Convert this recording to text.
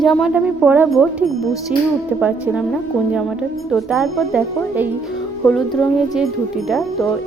জামাটা আমি পরাবো ঠিক বুঝতেই উঠতে পারছিলাম না কোন জামাটা। তো তারপর দেখো এই হলুদ রঙের যে ধুতিটা, তো।